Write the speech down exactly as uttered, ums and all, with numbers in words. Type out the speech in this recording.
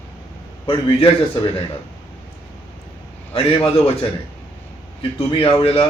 पण विजयाच्या सभेला येणार. आणि हे माझं वचन आहे की तुम्ही यावेळेला.